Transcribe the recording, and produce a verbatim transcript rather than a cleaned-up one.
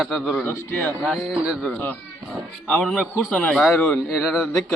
ধরুন। দশ টাকা। এটা ধরুন। আমার না খুচরা নাই। ভাই রুন, এটা দেখ।